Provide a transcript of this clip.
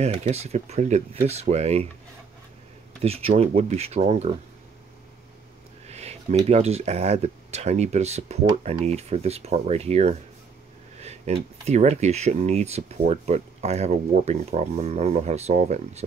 Yeah, I guess if it printed it this way, this joint would be stronger. Maybe I'll just add the tiny bit of support I need for this part right here. And theoretically it shouldn't need support, but I have a warping problem and I don't know how to solve it. So.